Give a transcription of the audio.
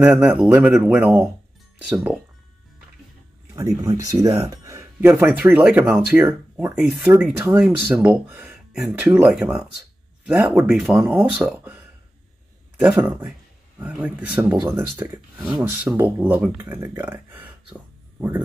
Then that limited win all symbol. I'd even like to see that. You got to find 3 like amounts here, or a 30 times symbol and 2 like amounts. That would be fun also. Definitely. I like the symbols on this ticket. And I'm a symbol loving kind of guy. So we're going to